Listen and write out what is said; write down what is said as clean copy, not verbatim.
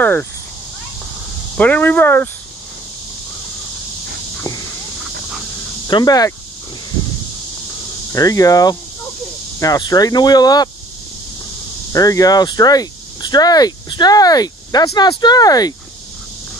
Reverse. Put it in reverse. Come back. There you go. Now straighten the wheel up. There you go. Straight, straight, straight. That's not straight.